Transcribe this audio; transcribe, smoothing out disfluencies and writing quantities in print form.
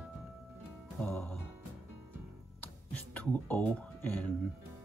It's too old and